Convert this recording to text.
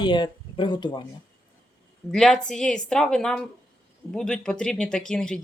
Приготування. Для цієї страви нам будуть потрібні такі інгредієнти.